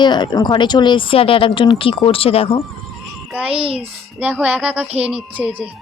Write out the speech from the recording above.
ঘরে চলে এসেছি, আর একজন কি করছে দেখো। গাইস দেখো একা একা খেয়ে নিচ্ছে এই যে।